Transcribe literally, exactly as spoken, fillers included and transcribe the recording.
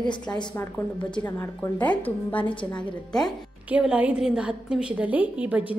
Slice ಮಾಡಿಕೊಂಡು ಬಜ್ಜಿನ ಮಾಡಿಕೊಂಡ್ರೆ ತುಂಬಾ ಚೆನ್ನಾಗಿರುತ್ತೆ. ಕೇವಲ ಐದರಿಂದ ಹತ್ತು ನಿಮಿಷದಲ್ಲಿ ಈ ಬಜ್ಜಿನ.